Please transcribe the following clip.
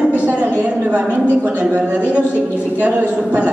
Empezar a leer nuevamente con el verdadero significado de sus palabras.